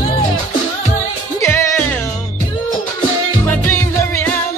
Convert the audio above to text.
Yeah. My dreams are reality.